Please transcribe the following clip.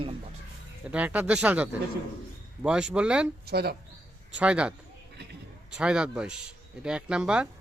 এটা একটা দেশাল জাতের। বয়স বললেন? 6 দাঁত। 6 দাঁত, 6 দাঁত বয়স। এটা এক নাম্বার।